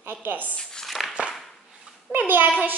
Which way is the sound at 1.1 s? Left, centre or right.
Centre.